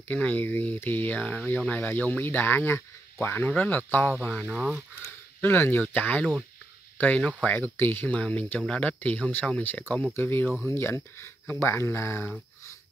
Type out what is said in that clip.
Cái này thì dâu này là dâu Mỹ đá nha. Quả nó rất là to và nó rất là nhiều trái luôn. Cây nó khỏe cực kỳ khi mà mình trồng ra đất. Thì hôm sau mình sẽ có một cái video hướng dẫn các bạn là.